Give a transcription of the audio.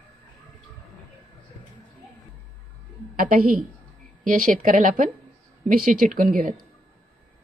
आता ही या शेतकऱ्याला आपण मिशी चिटकून घेऊयात.